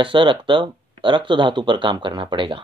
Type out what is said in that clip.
रस रक्त रक्त धातु पर काम करना पड़ेगा।